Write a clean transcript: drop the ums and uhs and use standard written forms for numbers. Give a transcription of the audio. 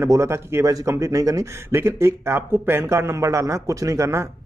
बोला था कि केवाईसी कंप्लीट नहीं करनी, लेकिन एक आपको pan card number डालना है, कुछ नहीं करना।